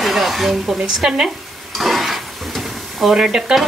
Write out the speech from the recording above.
फिर आपने इनको मिक्स करना है और ढक्कन।